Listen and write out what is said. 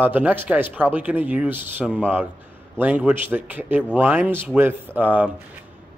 The next guy is probably going to use some language that it rhymes with.